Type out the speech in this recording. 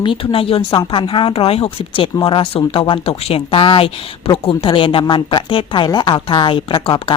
มิถุนายน 2567 มรสุมตะวันตกเฉียงใต้ ปกคลุมทะเลอันดามันประเทศไทยและอ่าวไทย ประกอบกับ